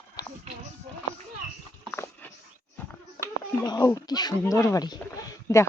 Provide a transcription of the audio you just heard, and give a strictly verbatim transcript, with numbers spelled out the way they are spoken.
Wow, কি সুন্দর বাড়ি। দেখ।